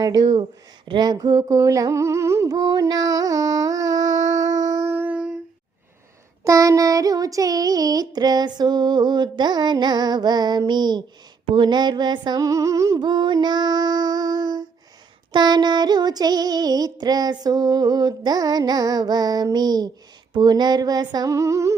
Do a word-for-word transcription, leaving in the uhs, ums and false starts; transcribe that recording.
రఘుకులంబునా. తనరు చైత్ర శుద్ధ నవమి పునర్వసంబునా. తనరు చైత్ర శుద్ధ నవమి పునర్వసం.